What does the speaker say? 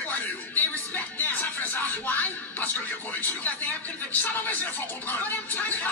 They respect them. Sa fè sa? Why? Paske li gen konviksyon. Because they have conviction. Sa m ap eseye fè w konprann. What I'm trying to